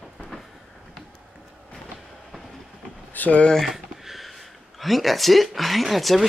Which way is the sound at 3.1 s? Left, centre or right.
Left.